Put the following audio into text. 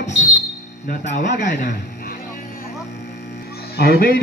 Natawagan na. Our main